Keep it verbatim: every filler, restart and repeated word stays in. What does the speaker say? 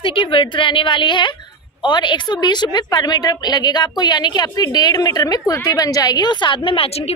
की विड्थ रहने वाली है और एक सौ बीस रुपये पर मीटर लगेगा आपको, यानी कि आपकी डेढ़ मीटर में कुर्ती बन जाएगी और साथ में मैचिंग की।